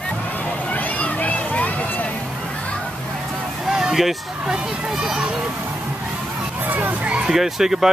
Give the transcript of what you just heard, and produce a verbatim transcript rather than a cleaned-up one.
You guys, you guys say goodbye.